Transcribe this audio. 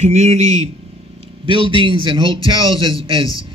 Community buildings and hotels as